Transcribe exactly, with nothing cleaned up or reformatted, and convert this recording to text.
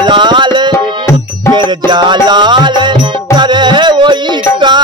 लाल गिरजा लाल करे वही।